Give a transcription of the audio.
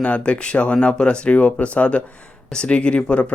ಅಧ್ಯಕ್ಷ ಹೊನ್ನಾಪುರ ಶ್ರೀಪ್ರಸಾದ್, ಶ್ರೀಗಿರಿಪುರ.